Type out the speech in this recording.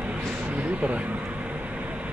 Lili Ibrahim.